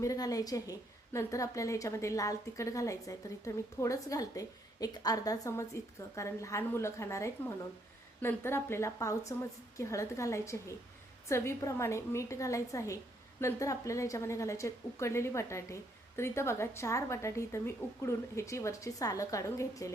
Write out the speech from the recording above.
घालायची आहे. नंतर आपल्याला ह्याच्यामध्ये लाल तिखट घालायचं आहे. तर इथं मी थोडंच घालते, एक अर्धा चमच इतकं, कारण लहान मुलं खाणार आहेत म्हणून. नंतर आपल्याला पाव चमच इतकी हळद घालायची आहे. चवीप्रमाणे मीठ घालायचं आहे. नंतर आपल्याला ह्याच्यामध्ये घालायचे आहेत उकडलेले बटाटे. तर इथं बघा 4 बटाटे इथं मी उकडून ह्याची वरची सालं काढून घेतलेले.